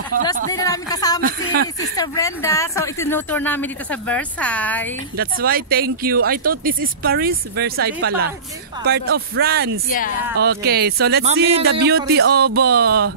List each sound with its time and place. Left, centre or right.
0.5 s a woman's voice: centre
5.1 s speech: right
9.8 s speech: left
10.4 s speech: right